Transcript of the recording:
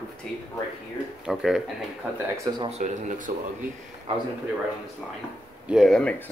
Tape right here. Okay. And then cut the excess off so it doesn't look so ugly. I was going to put it right on this line. Yeah, that makes sense.